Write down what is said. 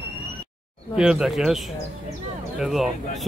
Érdekes, ez a